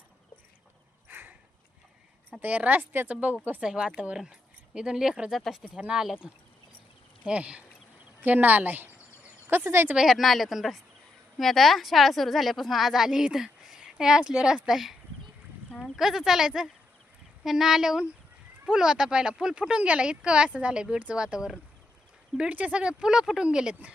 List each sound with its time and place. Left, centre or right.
1.0 s a sound: right
2.4 s a woman's voice: right
3.6 s a woman's voice: centre; by 9.9 s right
9.9 s a woman's voice: centre